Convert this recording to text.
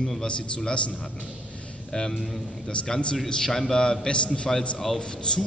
Und was sie zu lassen hatten. Das Ganze ist scheinbar bestenfalls auf zu